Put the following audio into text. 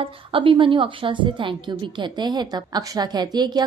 अभिमन्यु अक्षरा से thank you भी कहते हैं। तब अक्षरा कहती है कि।